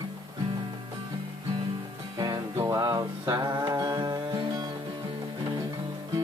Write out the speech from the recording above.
Can't go outside.